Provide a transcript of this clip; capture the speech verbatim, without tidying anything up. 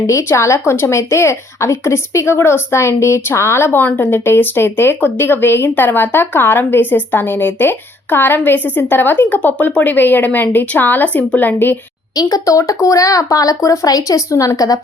చాలా కొంచెం అయితే అవి క్రిస్పీగా కూడా వస్తాయండి. చాలా బాగుంటుంది టేస్ట్ అయితే. కొద్దిగా వేగిన తర్వాత కారం వేసేస్తాను నేనైతే. కారం వేసేసిన తర్వాత ఇంకా పప్పుల పొడి వేయడమే అండి. చాలా సింపుల్ అండి. ఇంకా తోటకూర పాలకూర ఫ్రై చేస్తున్నాను కదా.